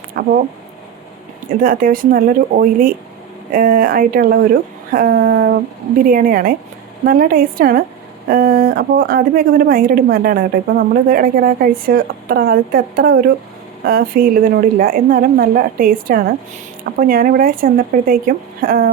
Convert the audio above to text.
അപ്പോൾ ഇത് അത്യാവശ്യം നല്ലൊരു ഓയിലി ആയിട്ടുള്ള ഒരു ബിരിയാണിയാണ്. നല്ല ടേസ്റ്റാണ്. അപ്പോൾ ആദ്യമൊക്കെ ഇതിന് ഭയങ്കര ഡിമാൻഡാണ് കേട്ടോ. ഇപ്പോൾ നമ്മളിത് ഇടയ്ക്കിടെ കഴിച്ച് അത്ര ആദ്യത്തെ അത്ര ഒരു ഫീൽ ഇതിനോടില്ല, എന്നാലും നല്ല ടേസ്റ്റാണ്. അപ്പോൾ ഞാനിവിടെ ചെന്നപ്പോഴത്തേക്കും.